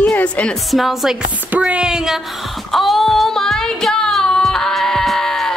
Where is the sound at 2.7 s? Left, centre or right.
Centre.